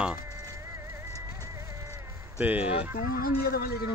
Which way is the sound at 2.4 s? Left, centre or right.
Centre.